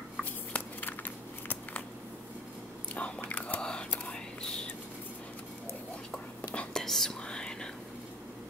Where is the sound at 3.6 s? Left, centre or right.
Centre.